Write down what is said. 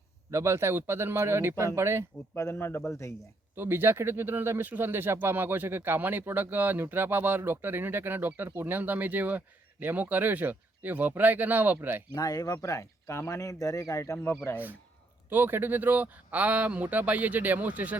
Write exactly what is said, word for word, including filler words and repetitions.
Double થાય. ઉત્પાદનમાં different પડે? ઉત્પાદનમાં ડબલ થઈ જાય. તો બીજા ખેડૂત મિત્રોને તમે શું સંદેશ આપવા માંગો છો કે કામાની product Nutra power, doctor Unitech અને ડૉક્ટર પૂર્ણ્યમ તમે જે ડેમો કર્યો છે તે વપરાય કે ના વપરાય? ના, એ વપરાય. કામાની દરેક આઈટમ વપરાય એમ. તો ખેડૂત મિત્રો, આ મોટા ભાઈએ જે ડેમોન્સ્ટ્રેશન.